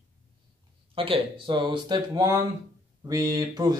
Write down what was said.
Okay, so step one, we prove